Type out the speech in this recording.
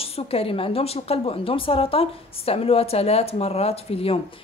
السكري، ما عندهمش القلب وعندهم سرطان، استعملوها 3 مرات في اليوم.